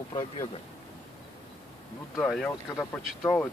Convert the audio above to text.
Пробега. Ну да, я вот когда почитал.